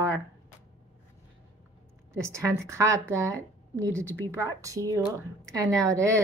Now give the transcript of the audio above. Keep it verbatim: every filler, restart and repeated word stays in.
This tenth cup that needed to be brought to you, and now it is.